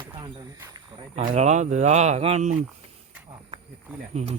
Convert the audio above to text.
അല്ലടാ, ഇത് ആ കാണുന്നു.